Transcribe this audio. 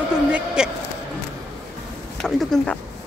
くんめっけ。上戸くんだ。